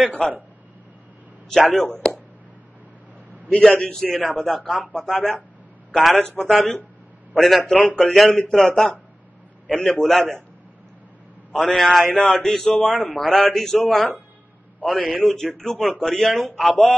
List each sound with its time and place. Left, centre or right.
2.0 s a sound: centre
3.4 s a man's voice: centre
6.2 s speech: centre
6.5 s a man's voice: centre
11.5 s a man's voice: centre